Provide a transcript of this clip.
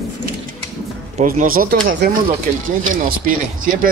Pues nosotros hacemos lo que el cliente nos pide. Siempre.